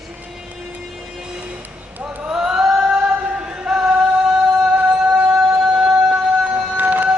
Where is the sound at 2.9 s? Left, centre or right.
Right.